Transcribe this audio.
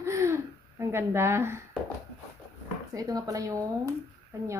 Ang ganda. So, ito nga pala yung kanya.